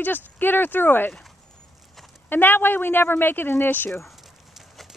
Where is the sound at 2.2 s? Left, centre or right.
Left.